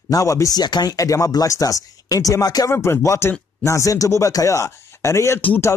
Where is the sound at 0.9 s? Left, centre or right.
Left.